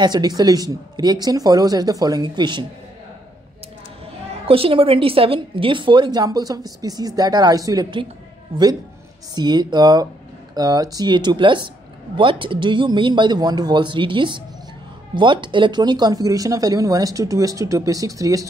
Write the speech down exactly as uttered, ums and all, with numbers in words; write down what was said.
Acidic solution. Reaction follows as the following equation. Question number twenty-seven. Give four examples of species that are isoelectric with C A, uh, uh, C A two plus. What do you mean by the van der Waals radius? What electronic configuration of element one s two, two s two, two p six, three s